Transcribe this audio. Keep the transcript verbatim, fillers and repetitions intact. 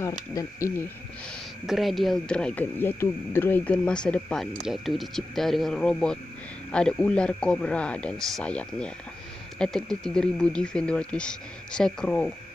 Card. Dan ini Gradial Dragon, yaitu dragon masa depan, yaitu dicipta dengan robot. Ada ular kobra dan sayapnya. Attack dia tiga ribu, defense dua ratus, Sacro.